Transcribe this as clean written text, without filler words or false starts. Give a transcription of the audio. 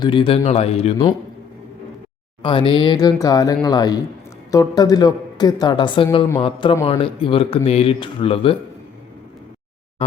ദുരിതങ്ങളായിരുന്നു. അനേകം കാലങ്ങളായി തൊട്ടതിലൊക്കെ തടസ്സങ്ങൾ മാത്രമാണ് ഇവർക്ക് നേരിട്ടിട്ടുള്ളത്.